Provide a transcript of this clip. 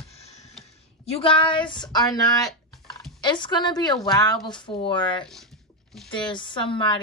You guys are not, it's going to be a while before there's somebody.